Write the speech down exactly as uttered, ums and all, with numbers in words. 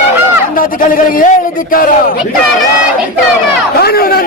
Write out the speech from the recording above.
ದಂಡಾಧಿಕಾರಿಗಳಿಗೆ ಹೇಳಿ ಧಿಕ್ಕಾರ. ಕಾನೂನನ್ನು.